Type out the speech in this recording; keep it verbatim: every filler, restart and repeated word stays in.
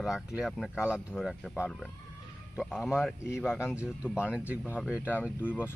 রাখলে আপনি কালার ধরে রাখতে পারবেন। তো আমার এই বাগান যেহেতু বাণিজ্যিকভাবে এটা আমি দুই বছর।